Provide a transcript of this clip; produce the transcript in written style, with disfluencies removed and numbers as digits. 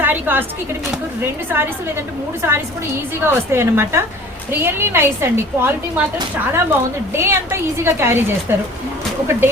Sorry cost కి ఇక్కడ మీకు రెండు సారీస్ లేదంటే మూడు సారీస్ కూడా ఈజీగా వస్తాయి అనమాట. రియల్లీ నైస్ అండి. క్వాలిటీ మాత్రం చాలా బాగుంది. డే అంతా ఈజీగా క్యారీ చేస్తారు. ఒక డే.